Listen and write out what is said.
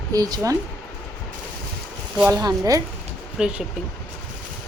Each one 1200, free shipping.